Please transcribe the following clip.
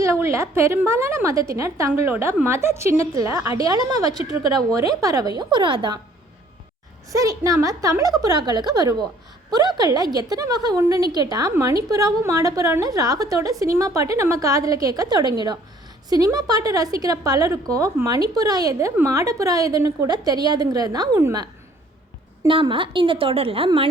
உள்ள பெரும்பாலான மதத்தினர் தங்களோட மத சின்னத்தில் அடையாளமாக வச்சுட்டு இருக்கிற ஒரே பறவையும் புறா தான். சரி, நாம் தமிழக புறாக்களுக்கு வருவோம். புறாக்களில் எத்தனை வகை உண்டுன்னு கேட்டால் மணிப்புறாவும் மாடப்புறான்னு ராகத்தோட சினிமா பாட்டு நம்ம காதில் கேட்க தொடங்கிடும். சினிமா பாட்டை ரசிக்கிற பலருக்கும் மணிப்புறா எது மாடப்புறா எதுன்னு கூட தெரியாதுங்கிறது தான் உண்மை. நாம் இந்த தொடரில்.